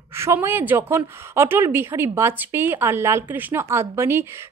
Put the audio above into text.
সময়ে যখন অটল বিহারী বাজপেয়ী আর লালকৃষ্ণ আদবানি।